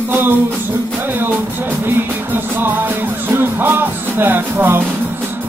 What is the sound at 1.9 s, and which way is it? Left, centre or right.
Music, right.